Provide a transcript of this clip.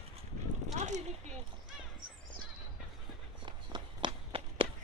Hadi Niki.